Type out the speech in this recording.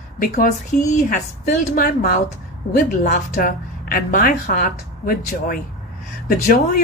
Because he has filled my mouth with laughter and my heart with joy. The joy